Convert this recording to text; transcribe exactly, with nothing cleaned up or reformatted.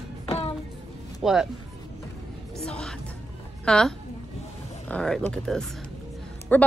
Um. What? So hot. Huh? All right, look at this. We're about